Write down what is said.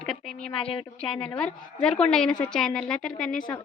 करते मी माझ्या यूट्यूब चॅनलवर. जर कोण नवीन असेल चॅनलला तर त्यांनी.